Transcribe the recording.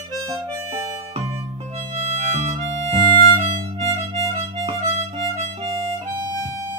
(no speech)